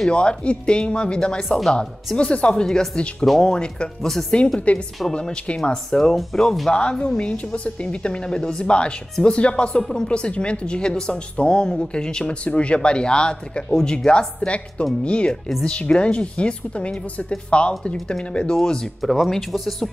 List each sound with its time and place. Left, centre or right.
0.1 s speech: left
6.7 s speech: centre
18.9 s speech: centre